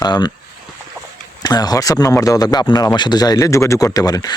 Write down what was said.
WhatsApp number দেওয়া থাকবে, আপনারা আমার সাথে চাইলে যোগাযোগ করতে পারেন।